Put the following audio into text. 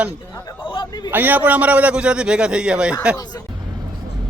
અહીંયા પણ અમારા બધા ગુજરાતી ભેગા થઈ ગયા ભાઈ.